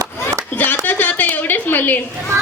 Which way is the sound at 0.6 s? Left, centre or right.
Left.